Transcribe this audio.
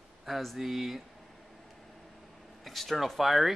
Has the external Firey.